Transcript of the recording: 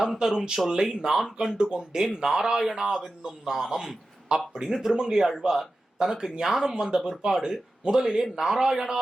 தரும் சொல்லை நான் கண்டு கொண்டேன் நாராயணாவென்னும் நாமம் அப்படின்னு திருமங்கை ஆழ்வார் தனக்கு ஞானம் வந்த பிற்பாடு முதலிலே நாராயணா.